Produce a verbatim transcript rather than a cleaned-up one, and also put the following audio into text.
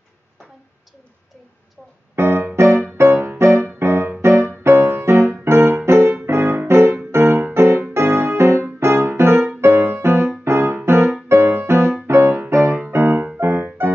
One, two, three, four.